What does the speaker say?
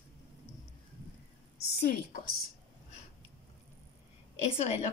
Cívicos. Eso es lo